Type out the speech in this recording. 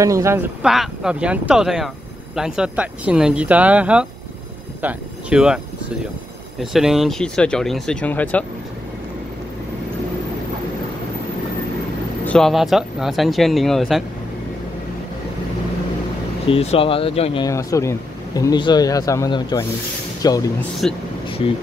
038到平安到太阳，蓝色带性能机代号在7万19，4007侧904全快车，4号发车拿3023，其4号发车就行树林，绿色一下3分钟904区。